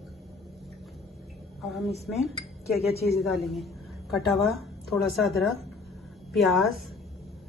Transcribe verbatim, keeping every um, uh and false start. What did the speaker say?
अब हम इसमें क्या क्या चीज़ें डालेंगे। कटा हुआ थोड़ा सा अदरक, प्याज।